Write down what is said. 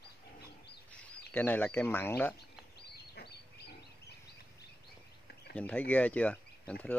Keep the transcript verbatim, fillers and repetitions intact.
Cây này là cây mặn đó. Nhìn thấy ghê chưa? Nhìn thấy.